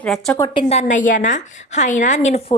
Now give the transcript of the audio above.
రెచ్చగొట్టిందాన్నయ్యానా? అయినా నేను.